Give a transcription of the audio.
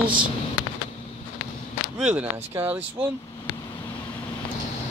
Really nice car, this one.